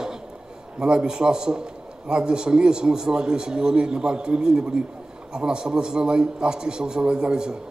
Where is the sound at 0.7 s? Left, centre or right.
Right.